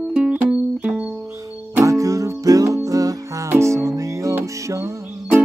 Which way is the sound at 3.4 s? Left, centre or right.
Right.